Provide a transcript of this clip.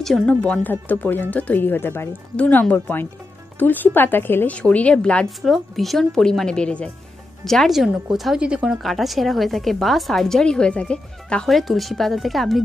জন্য বন্ধ্যাত্ব পর্যন্ত তৈরি হতে পারে। 2 নম্বর পয়েন্ট, তুলসী পাতা খেলে শরীরে ব্লাড ফ্লো ভীষণ পরিমাণে বেড়ে যায়, যার জন্য কোথাও যদি কোনো কাটা ছেঁড়া হয়ে থাকে বা সার্জারি হয়ে থাকে তাহলে তুলসী পাতা থেকে আপনি